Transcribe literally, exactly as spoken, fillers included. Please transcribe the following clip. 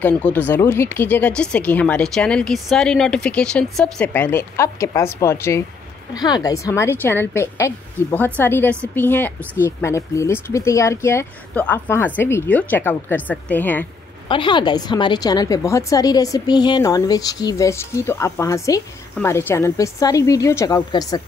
Icon को तो ज़रूर हिट कीजिएगा, जिससे कि हमारे चैनल की सारी नोटिफिकेशन सबसे पहले आपके पास पहुंचे। और हाँ गाइस, हमारे चैनल पे एग की बहुत सारी रेसिपी हैं, उसकी एक मैंने प्लेलिस्ट भी तैयार किया है, तो आप वहां से वीडियो चेकआउट कर सकते हैं। और हाँ गाइस, हमारे चैनल पे बहुत सारी रेसिपी हैं नॉनवेज की, वेज की, तो आप वहां से हमारे चैनल पे सारी वीडियो चेकआउट कर सकते हैं।